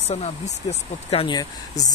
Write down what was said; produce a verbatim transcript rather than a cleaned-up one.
Na bliskie spotkanie z